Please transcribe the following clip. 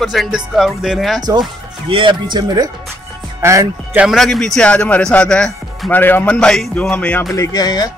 Discount दे रहे हैं। सो ये है पीछे मेरे, एंड कैमरा के पीछे आज हमारे साथ हैं हमारे अमन भाई जो हमें यहाँ पे लेके आए हैं।